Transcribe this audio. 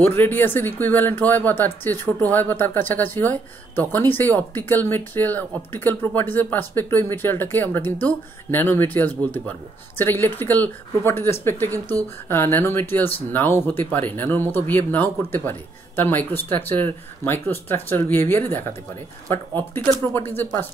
Bore রেডিয়াসের equivalent হয় বা তার চেয়ে ছোট হয় বা তার কাছাকাছি হয়, তখনই সেই optical material, optical প্রপার্টিজের পার্সপেক্টে ওই মেটেরিয়ালটাকে আমরা কিন্তু ন্যানো মেটেরিয়ালস বলতে পারবো। সেটা ইলেকট্রিক্যাল প্রপার্টির রেসপেক্টে কিন্তু ন্যানো মেটেরিয়ালস নাও হতে পারে, ন্যানোর মতো বিহেভ নাও করতে পারে, তার মাইক্রোস্ট্রাকচারাল বিহেভিয়ারই দেখাতে পারে, বাট অপটিক্যাল প্রপার্টিজের।